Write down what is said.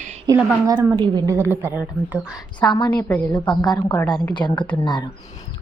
ఇలా బంగారం మరియు వెండి ధరలు పెరగడంతో సామాన్య ప్రజలు బంగారం కొనడానికి జంకుతున్నారు.